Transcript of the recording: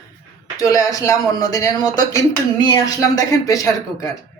চলে আসলাম অন্য দিনের মতো, কিন্তু নিয়ে আসলাম দেখেন প্রেশার কুকার।